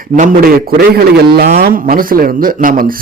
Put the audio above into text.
நம்முடைய குறைகளை எல்லாம் மனசுல இருந்து நாம் அந்த